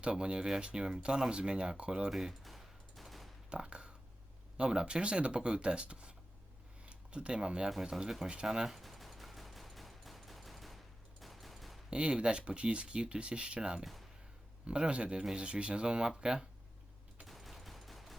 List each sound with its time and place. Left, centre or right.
0.0 s speech: right
2.0 s speech: centre
2.4 s fusillade: centre
3.5 s speech: right
8.4 s a sound: centre
11.2 s fusillade: centre
11.9 s speech: right
17.2 s fusillade: centre